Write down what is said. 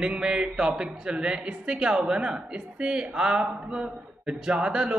में टॉपिक चल रहे हैं। इससे क्या होगा ना, इससे आप ज़्यादा लोग।